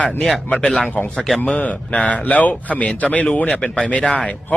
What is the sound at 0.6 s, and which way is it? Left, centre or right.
Speech, centre.